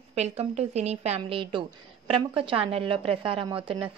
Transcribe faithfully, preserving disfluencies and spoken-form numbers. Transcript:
Welcome to Cine Family two. ప్రముఖ ఛానల్లో ప్రసారమవుతున్న.